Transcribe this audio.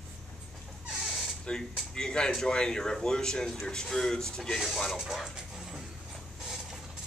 So you can kind of join your revolutions, your extrudes to get your final part.